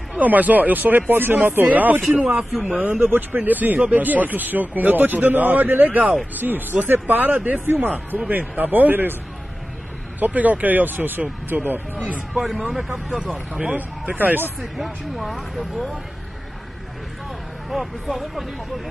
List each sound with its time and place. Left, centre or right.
0.2 s a man's voice: right
2.1 s speech: right
3.1 s a man's voice: right
10.2 s a man's voice: right
12.4 s speech: centre
13.6 s a man's voice: right
14.6 s speech: centre
17.6 s speech: centre